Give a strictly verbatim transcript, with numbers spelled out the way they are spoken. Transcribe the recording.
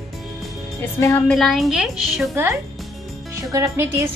इसमें हम मिलाएंगे शुगर। शुगर अपने टेस्ट।